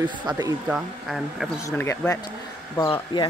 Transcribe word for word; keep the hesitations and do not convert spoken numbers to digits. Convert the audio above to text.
Roof at the Eidgah, um, everyone's just gonna get wet, but yeah.